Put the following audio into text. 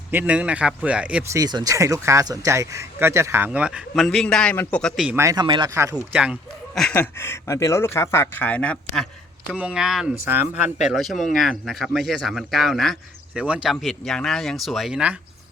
นิดนึงนะครับเผื่อ FC สนใจลูกค้าสนใจก็จะถามกันว่ามันวิ่งได้มันปกติไหมทำไมราคาถูกจัง มันเป็นรถลูกค้าฝากขายนะครับอ่ะชั่วโมงงาน 3,800 ชั่วโมงงานนะครับไม่ใช่ 3,900 นะเสียอ้วนจำผิดยางหน้ายังสวยนะ